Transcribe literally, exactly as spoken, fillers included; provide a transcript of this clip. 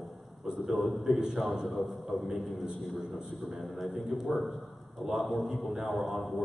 Was the biggest challenge of, of making this new version of Superman, and I think it worked. A lot more people now are on board.